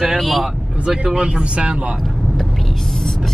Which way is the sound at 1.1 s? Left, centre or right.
Right.